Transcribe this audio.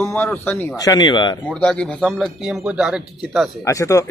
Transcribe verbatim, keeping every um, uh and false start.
सोमवार और शनिवार। शनिवार। मुर्दा की भस्म लगती है हमको डायरेक्ट चिता से। अच्छा, तो।